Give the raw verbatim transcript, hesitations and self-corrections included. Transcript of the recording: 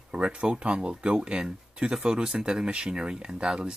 A red photon will go in to the photosynthetic machinery, and that is